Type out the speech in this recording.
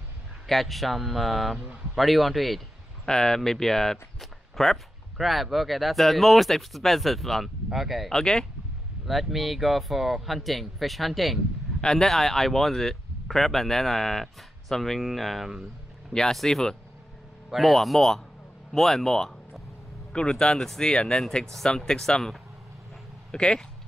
Catch some. What do you want to eat? Maybe a crab. Crab. Okay, that's good. the Most expensive one. Okay. Okay. Let me go for hunting, fish hunting. And then I want the crab and then something, yeah, seafood. More, What else? More, more and more. Go to down the sea and then take some, take some. Okay.